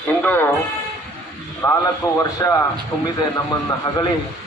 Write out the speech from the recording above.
ಇಂದು 4 ವರ್ಷ ತುಂಬಿದೆ ನಮ್ಮನ್ನು ಅಗಲಿ.